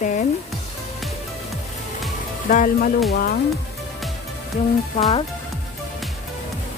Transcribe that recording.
Dahil maluwang yung park.